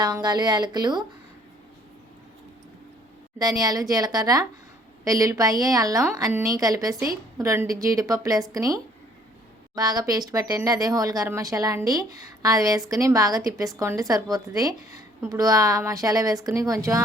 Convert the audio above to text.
లవంగాలు, యాలకులు, ధనియాలు, జీలకర్ర, వెల్లుల్లిపాయ, అల్లం అన్నీ కలిపేసి 2 జీడిపప్పులు వేసుకుని బాగా పేస్ట్ పట్టండి. అదే హోల్ గరం మసాలా అండి. అది వేసుకుని బాగా తిప్పేసుకోండి, సరిపోతుంది. ఇప్పుడు ఆ మసాలా వేసుకుని కొంచెం.